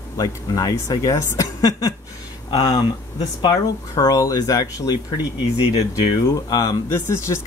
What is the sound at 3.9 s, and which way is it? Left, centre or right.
Speech, left.